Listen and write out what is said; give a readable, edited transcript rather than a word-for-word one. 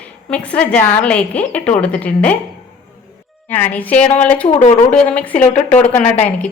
Mixer ജാറിലേക്ക് ഇട്ട് കൊടുത്തിട്ടുണ്ട്. ഞാൻ ഈ ചെയ്യണ പോലെ ചൂടോടുകൂടി ഒന്ന് മിക്സിയിലോട്ട് ഇട്ട് കൊടുക്കണം കേട്ടോ. എനിക്ക്.